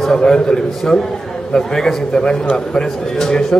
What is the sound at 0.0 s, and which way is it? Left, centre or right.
A man's voice, centre.